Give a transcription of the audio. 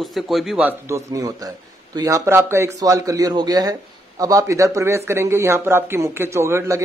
उससे कोई भी वास्तु दोष नहीं होता है। तो यहाँ पर आपका एक सवाल क्लियर हो गया है। अब आप इधर प्रवेश करेंगे, यहाँ पर आपकी मुख्य चौखट।